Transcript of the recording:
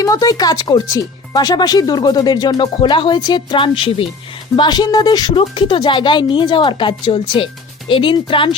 মতোই কাজ করছি। পাশাপাশি দুর্গতদের জন্য খোলা হয়েছে ত্রাণ শিবির। বাসিন্দাদের সুরক্ষিত জায়গায় নিয়ে যাওয়ার কাজ চলছে। এদিন ত্রাণ।